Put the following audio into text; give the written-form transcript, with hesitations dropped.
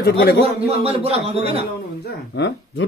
झुट बोलेको? मैले बोला भनेको होइन। हँ? झुट।